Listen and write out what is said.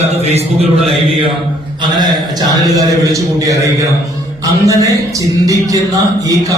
അത് ഫേസ്ബുക്കിലൂടെ ലൈവ് ചെയ്യണം, അങ്ങനെ ചാനലുകാരെ വിളിച്ചു കൂട്ടി അറിയിക്കണം. അങ്ങനെ ചിന്തിക്കുന്ന ഈ